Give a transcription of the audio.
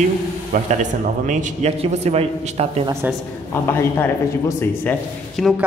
Vai estar descendo novamente e aqui você vai estar tendo acesso à barra de tarefas de vocês, certo? Que no caso